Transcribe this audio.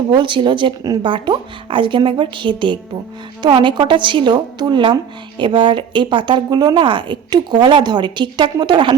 বলছিল যে বাটো, আজকে আমি একবার খেয়ে দেখবো। তো অনেক কটা ছিল, তুললাম। এবার এই পাতাগুলো না একটু গলা ধরে, ঠিকঠাক মতো রান্না।